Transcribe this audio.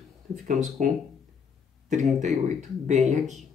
Então, ficamos com 38 bem aqui.